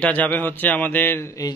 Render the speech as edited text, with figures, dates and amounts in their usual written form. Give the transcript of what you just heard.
এটা যাবে হচ্ছে আমাদের এই।